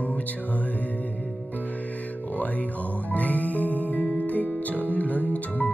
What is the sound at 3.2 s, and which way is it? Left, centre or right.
Music, left.